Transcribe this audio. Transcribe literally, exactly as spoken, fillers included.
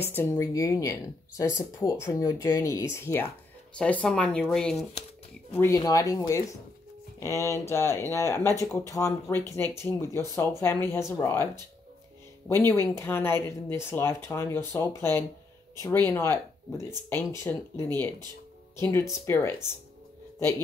Destined reunion. So support from your journey is here. So someone you're re- reuniting with, and, uh, you know, a magical time of reconnecting with your soul family has arrived. When you incarnated in this lifetime, your soul planned to reunite with its ancient lineage, kindred spirits that you